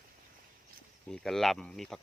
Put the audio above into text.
มีกะหล่ำ มีผัก